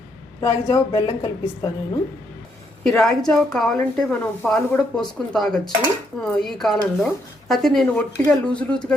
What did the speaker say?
రాగి జావ బెల్లం కల్పిస్తాను నేను. ఈ రాగి జావ కావాలంటే మనం పాలు కూడా పోసుకుని తాగొచ్చు ఈ కాలంలో. అయితే నేను ఒట్టిగా లూజు లూజుగా.